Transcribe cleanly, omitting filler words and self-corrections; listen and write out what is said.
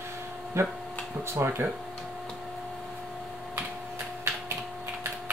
Yep, looks like it.